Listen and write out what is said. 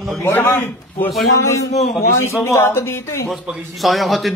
Barney, Boss, yung boss mo. Pag-isipan mo, sindikato dito eh. Boss, pag-isipan Sayang hatid.